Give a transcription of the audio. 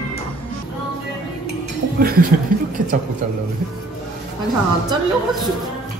이렇게 자꾸 잘라 그래? 아니, 잘 안 잘려가지고.